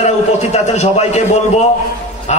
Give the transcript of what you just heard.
উপস্থিত আছেন সবাইকে বলবো।